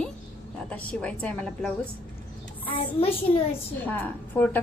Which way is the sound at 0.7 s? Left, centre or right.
Centre.